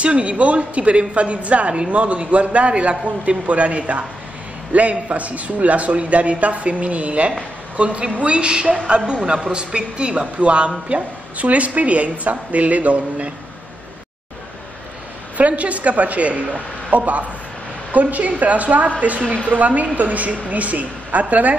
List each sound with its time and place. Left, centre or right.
0.0 s a woman's voice: right
15.3 s speech: right